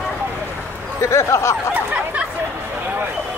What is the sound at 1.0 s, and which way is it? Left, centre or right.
Speech, left.